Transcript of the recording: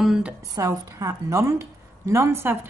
Non-self